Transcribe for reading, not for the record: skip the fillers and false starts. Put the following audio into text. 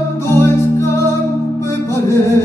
Escampe.